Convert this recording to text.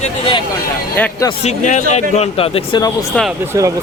একটা সিগন্যাল 1 ঘন্টা। দেখছেন অবস্থা, দেশের অবস্থা।